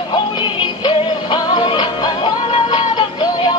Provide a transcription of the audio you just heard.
红一片海，哗啦啦的歌谣。